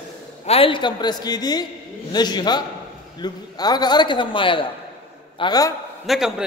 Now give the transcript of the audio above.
Oil compress کیدی نشي. ها، هغه هر قسم مایع ده، هغه نه compress.